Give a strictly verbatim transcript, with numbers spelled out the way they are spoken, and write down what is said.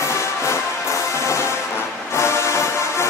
(no speech)